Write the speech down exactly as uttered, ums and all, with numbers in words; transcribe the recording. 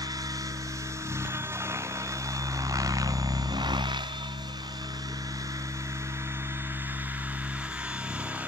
(no speech)